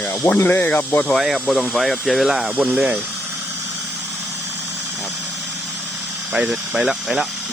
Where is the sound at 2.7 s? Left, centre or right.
Centre.